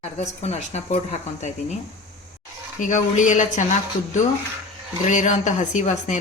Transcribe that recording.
ಅರ್ಧ ಸ್ಪೂನ್ ಅರಿಶಿನ ಪೌಡ್ರ್ ಹಾಕ್ಕೊತಾ ಇದ್ದೀನಿ. ಈಗ ಹುಳಿ ಎಲ್ಲ ಚೆನ್ನಾಗಿ ಕುದ್ದು ಇದರಲ್ಲಿರೋಂಥ ಹಸಿ ವಾಸನೆ.